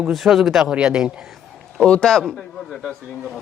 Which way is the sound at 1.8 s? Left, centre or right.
Centre.